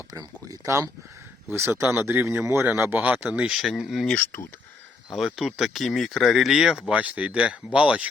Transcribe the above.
Напрямку. І там висота над рівнем моря набагато нижча, ніж тут. Але тут такий мікрорельєф, бачите, йде балочка.